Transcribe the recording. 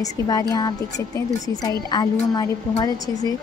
इसके बाद यहाँ आप देख सकते हैं दूसरी साइड आलू हमारे बहुत अच्छे से।